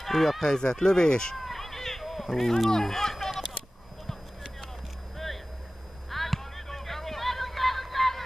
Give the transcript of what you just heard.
Újabb helyzet, lövés.